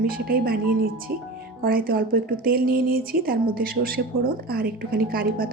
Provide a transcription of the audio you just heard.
আমি সেটাই বানিয়ে নিচ্ছি। কড়াইতে অল্প একটু তেল নিয়ে নিয়েছি, তার মধ্যে সর্ষে ফোড়ন আর একটুখানি কারি পাতা।